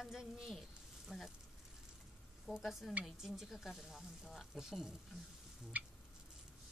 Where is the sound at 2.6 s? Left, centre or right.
Centre.